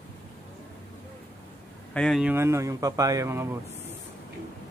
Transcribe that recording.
Ayun yung ano, yung papaya mga boss.